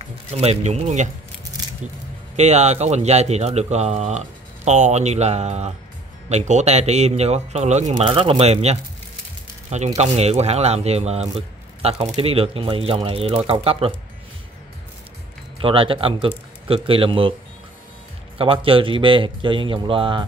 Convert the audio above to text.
Nó mềm nhũn luôn nha. Cái cấu hình dây thì nó được to như là bàn cổ te trẻ im nha các bác, rất là lớn nhưng mà nó rất là mềm nha. Nói chung công nghệ của hãng làm thì mà ta không thể biết được, nhưng mà dòng này loa cao cấp rồi, cho ra chất âm cực cực kỳ là mượt. Các bác chơi RB hoặc chơi những dòng loa.